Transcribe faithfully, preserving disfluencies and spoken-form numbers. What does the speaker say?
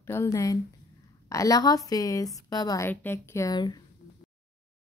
Till then, Allah Hafiz, bye bye, take care.